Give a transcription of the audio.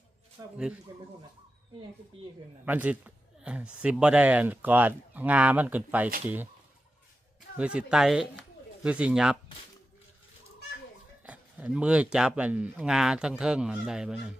หรือ มันสิบ่ได้อันกอดงามันขึ้นไปติ หรือสิไต่หรือสิยับ อันมือจับอันงาทั้งเทิงอันใดมันนั่น